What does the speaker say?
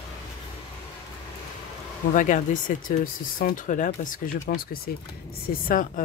On va garder ce centre-là parce que je pense que c'est ça.